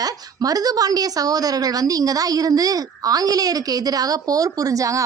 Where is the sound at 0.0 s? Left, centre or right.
Right.